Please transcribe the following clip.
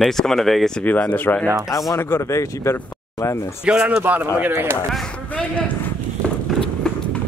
Nate's coming to Vegas if you land this right now. I want to go to Vegas. You better land this. Go down to the bottom. I'm gonna get it right here. All right, for Vegas.